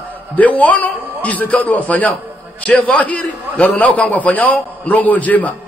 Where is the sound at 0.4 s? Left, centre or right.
Left.